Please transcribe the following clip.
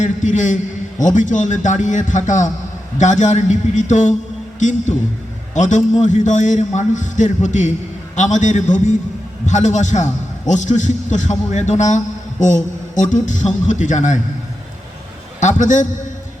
তীরে অবিচল দাঁড়িয়ে থাকা গাজার নিপীড়িত কিন্তু অদম্য হৃদয়ের মানুষদের প্রতি আমাদের গভীর ভালোবাসা, অশ্রুসিক্ত সমবেদনা ও অটুট সংহতি জানায়। আপনাদের।